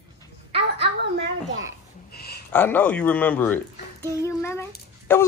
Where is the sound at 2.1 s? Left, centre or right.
Left.